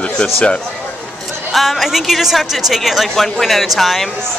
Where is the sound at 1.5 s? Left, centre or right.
Centre.